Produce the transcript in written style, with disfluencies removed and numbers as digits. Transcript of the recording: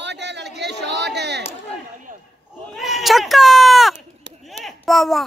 Shot है लड़के, shot है। छक्का। वाह वाह।